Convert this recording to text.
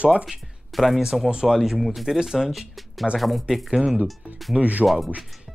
Para mim são consoles muito interessantes, mas acabam pecando nos jogos.